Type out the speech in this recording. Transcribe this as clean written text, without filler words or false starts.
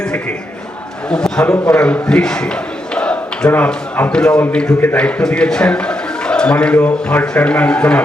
থেকে ভালো করার উদ্দেশ্যে জনাব আব্দুল্লাহ মিন্টুকে দায়িত্ব দিয়েছেন মাননীয় ভাইস চেয়ারম্যান জনাব।